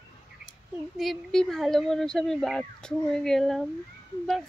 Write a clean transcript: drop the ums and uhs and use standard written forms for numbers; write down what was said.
দিব্যি ভালো মানুষ, আমি বাথরুমে গেলাম।